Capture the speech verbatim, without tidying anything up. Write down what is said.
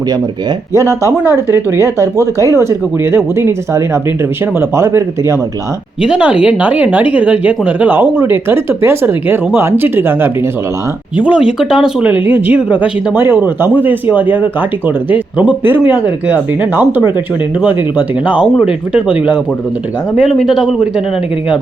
முடியாம இருக்கு. ஏன்னா தமிழ்நாடு திரைத்துறையை தற்போது கையில் வச்சிருக்கக்கூடியது உதயநிதி ஸ்டாலின் அப்படின்ற விஷயம் நம்மள பல பேருக்கு தெரியாம இருக்கலாம். இதனாலேயே நிறைய நடிகர்கள், இயக்குனர்கள் அவங்களுடைய கருத்தை பேசுறதுக்கே ரொம்ப அஞ்சிட்டு இருக்காங்க அப்படின்னு சொல்லலாம். இவ்வளவு இக்கட்டான சூழலிலையும் ஜி we Prakash இந்த மாதிரி அவர் ஒரு தமிழ் தேசியவாதியாக காட்டிக்கொள்றது ரொம்ப பெருமையாக இருக்கு அப்படின்னு நாம் தமிழ் கட்சியோட நிர்வாகிகள் பாத்தீங்கன்னா அவங்களுடைய ட்விட்டர் பதிவுகளாக போட்டு வந்துட்டு இருக்காங்க. மேலும் இந்த தகவல் குறித்து என்ன நினைக்கிறீங்க?